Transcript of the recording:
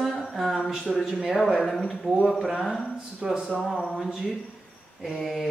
A mistura de mel, ela é muito boa para situação onde